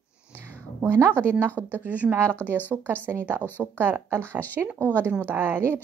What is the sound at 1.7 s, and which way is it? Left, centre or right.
Speech, right.